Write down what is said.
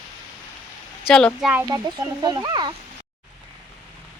চলো। জায়গাটা সুন্দর না?